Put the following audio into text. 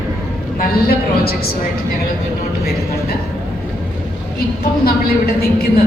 നല്ല പ്രോജക്ട്സുമായിട്ട് ഞങ്ങൾ മുന്നോട്ട് വരുന്നുണ്ട്. ഇപ്പം നമ്മളിവിടെ നിൽക്കുന്നത്.